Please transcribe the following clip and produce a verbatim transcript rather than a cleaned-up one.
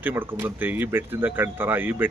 ಮಾಡ್ಕೊಂಬಂತೆ ಈ ಬೆಟ್ಟದಿಂದ ಕಾಣ್ತಾರ, ಈ ಬೆಟ್ಟ.